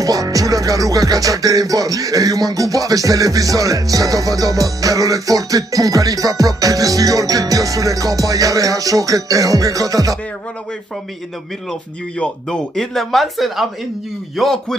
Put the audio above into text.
Quna nga rruga ka qak deri në varr. E ju mangupa veç televizor. Se do vëndoma me rolet fortit. Mun ka një prap prap midis New Yorkit. Jo sun e kapa ja reha shoket. E hongën kota ta. They run away from me in the middle of New York though. In the man said I'm in New York with